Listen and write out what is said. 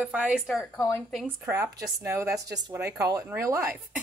If I start calling things crap, just know that's just what I call it in real life.